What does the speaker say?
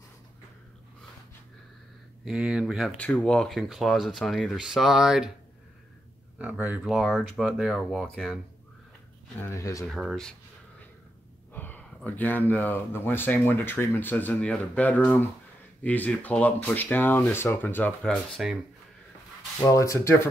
And we have two walk-in closets on either side. Not very large, but they are walk-in. And his and hers. Again, the same window treatments as in the other bedroom. Easy to pull up and push down. This opens up the same. Well, it's a different